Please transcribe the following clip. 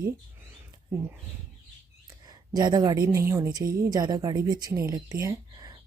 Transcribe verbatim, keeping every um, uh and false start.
ज़्यादा गाढ़ी नहीं होनी चाहिए, ज़्यादा गाढ़ी भी अच्छी नहीं लगती है।